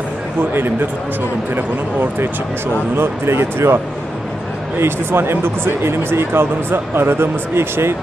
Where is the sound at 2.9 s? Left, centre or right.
Right.